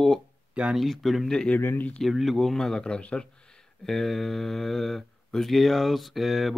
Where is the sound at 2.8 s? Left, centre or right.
Left.